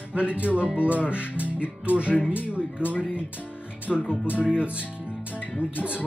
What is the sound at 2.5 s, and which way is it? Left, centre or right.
Speech, right.